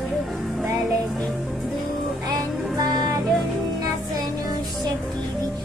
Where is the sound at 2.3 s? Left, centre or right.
Right.